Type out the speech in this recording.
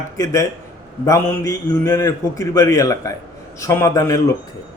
আটকে দেয় ব্রাহ্মন্দী ইউনিয়নের ফকিরবাড়ি এলাকায় সমাধানের লক্ষ্যে।